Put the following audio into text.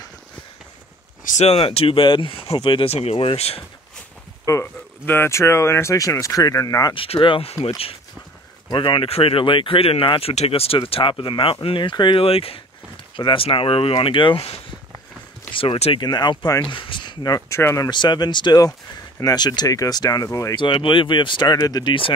Still not too bad. Hopefully it doesn't get worse. The trail intersection was Crater Notch Trail, which we're going to Crater Lake. Crater Notch would take us to the top of the mountain near Crater Lake, but that's not where we want to go. So we're taking the Alpine Trail number 7 still, and that should take us down to the lake. So I believe we have started the descent.